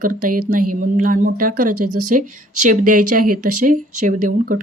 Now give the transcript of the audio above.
करता येत नाही, म्हणून लहान मोठ्या आकाराचे जसे शेप द्यायचे आहे तसे शेप देऊन कट.